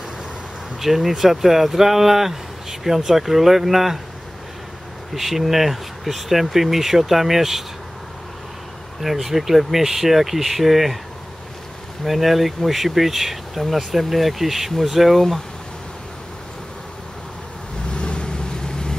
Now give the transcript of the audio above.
Dzielnica teatralna, Śpiąca Królewna, jakieś inne występy, misio tam jest. Jak zwykle w mieście jakiś menelik musi być. Tam następny jakieś muzeum.